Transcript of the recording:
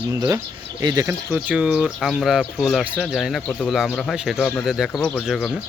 বন্ধুরা, এই দেখেন প্রচুর আমরা ফুল আসছে, জানি না কতগুলো আমরা হয়, সেটাও আপনাদের দেখাবো পর্যায়ক্রমে।